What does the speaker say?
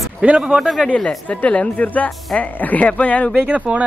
പിന്നെ അപ്പോൾ ഫോട്ടോ ഒക്കെ അടിയല്ലേ, സെറ്റല്ലേ, ഒന്ന് ചിരിച്ചാ. അപ്പോൾ ഞാൻ ഉപയോഗിക്കുന്ന ഫോൺ.